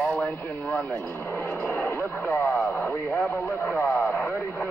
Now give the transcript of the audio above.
All engine running. Liftoff. We have a liftoff. 32.